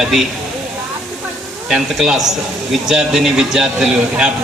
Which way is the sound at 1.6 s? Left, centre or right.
Centre.